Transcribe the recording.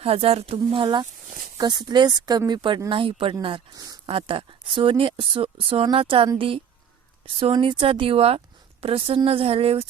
हजार तुम्हाला कसलेच कमी नाही पडणार. आता सोना चांदी सोनीचा दिवा प्रसन्न झाले.